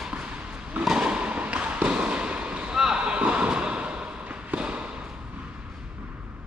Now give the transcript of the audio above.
Ah, perdão.